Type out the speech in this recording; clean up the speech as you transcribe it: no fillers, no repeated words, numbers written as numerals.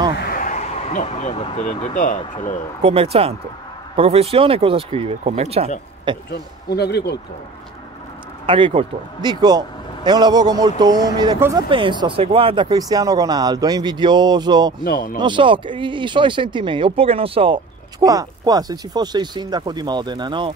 No, io carta d'identità ce l'ho. Commerciante. Professione cosa scrive? Commerciante. Sono un agricoltore. Agricoltore. Dico, è un lavoro molto umile. Cosa pensa se guarda Cristiano Ronaldo? È invidioso? No, no. Non so, i suoi sentimenti. Oppure non so, qua se ci fosse il sindaco di Modena, no?